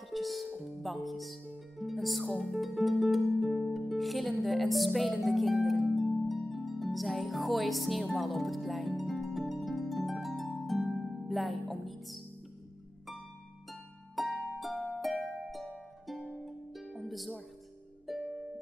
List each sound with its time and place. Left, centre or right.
0.1 s music: centre
0.6 s speech: centre
3.3 s music: centre
5.9 s harp: centre
11.0 s speech: centre
14.2 s harp: centre
14.7 s harp: centre
15.3 s music: centre
16.4 s harp: centre
16.9 s music: centre